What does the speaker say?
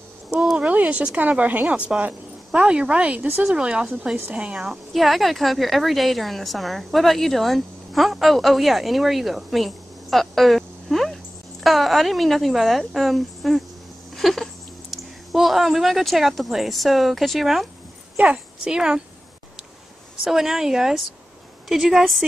Well, really, it's just kind of our hangout spot. Wow, you're right. This is a really awesome place to hang out. Yeah, I gotta come up here every day during the summer. What about you, Dylan? Huh? Oh, yeah, anywhere you go. I mean, I didn't mean nothing by that. Well, we want to go check out the place, so catch you around? Yeah, see you around. So what now, you guys? Did you guys see?